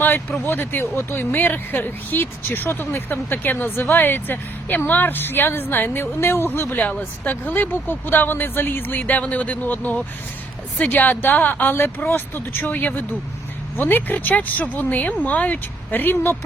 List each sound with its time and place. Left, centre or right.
0.0 s speech: left